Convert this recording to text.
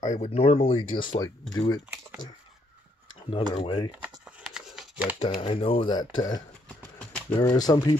I would normally just like do it another way, but I know that there are some people.